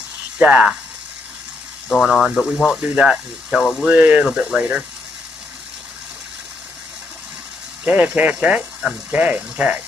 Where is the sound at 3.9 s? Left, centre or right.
Centre.